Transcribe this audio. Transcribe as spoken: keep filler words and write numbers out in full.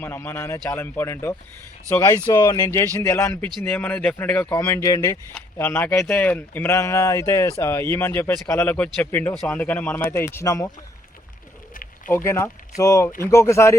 మన అమ్మ నాన్న చాలా important. So guys, so నేను చేసింది ఎలా అనిపించింది ఏమనేది డెఫినెట్గా కామెంట్ చేయండి. ఆ, నాకైతే ఇమ్రాన్ అన్న అయితే ఆ, ఈమని చెప్పేసి కళలకు వచ్చి చెప్పిండు. సో అందుకని మనమైతే ఇచ్చినాము, ఓకేనా? సో ఇంకొకసారి.